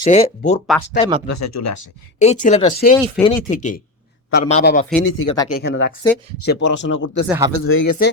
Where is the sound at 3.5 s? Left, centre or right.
Left.